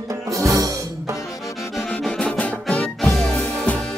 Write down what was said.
(no speech)